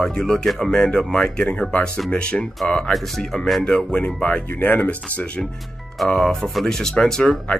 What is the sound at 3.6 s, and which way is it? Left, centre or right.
Speech, centre.